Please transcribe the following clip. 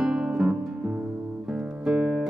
(no speech)